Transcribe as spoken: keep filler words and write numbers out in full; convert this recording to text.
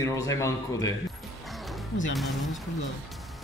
Non lo sai manco te. Come si chiama? Non lo scordato.